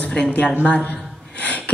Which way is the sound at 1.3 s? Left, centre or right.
Left.